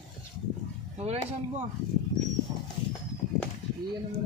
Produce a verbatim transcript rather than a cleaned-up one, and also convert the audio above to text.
Nawala yung sound mo ah. Iyan mo.